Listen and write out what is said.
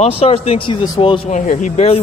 Monstar thinks he's the swolest one here. He barely